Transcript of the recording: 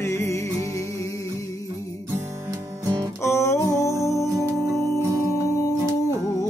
Oh.